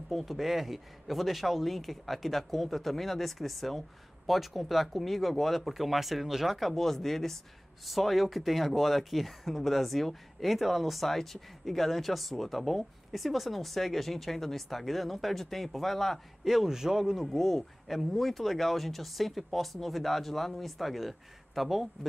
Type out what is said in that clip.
.br. Eu vou deixar o link aqui da compra também na descrição. Pode comprar comigo agora, porque o Marcelino já acabou as deles. Só eu que tenho agora aqui no Brasil. Entre lá no site e garante a sua, tá bom? E se você não segue a gente ainda no Instagram, não perde tempo, vai lá, Eu Jogo no Gol. É muito legal, gente, eu sempre posto novidade lá no Instagram, tá bom?